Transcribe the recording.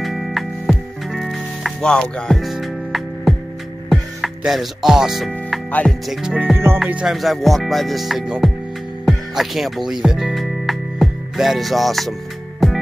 Wow, guys. That is awesome. I didn't take 20. You know how many times I've walked by this signal? I can't believe it. That is awesome.